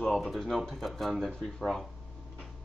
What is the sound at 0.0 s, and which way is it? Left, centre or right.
Speech, centre.